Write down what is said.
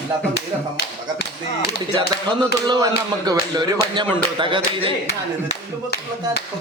കുട്ടിച്ചാത്തൻ വന്ന് തുള്ളുവാൻ നമുക്ക് വല്ലൊരു പഞ്ഞമുണ്ടോ തകതൈതൈ. ഞാനിത് ചൊല്ലുമ്പോ തുള്ളക്കാരൊക്കെ.